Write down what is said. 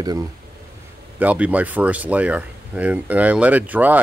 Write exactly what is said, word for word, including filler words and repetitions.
And that'll be my first layer. And, and I let it dry.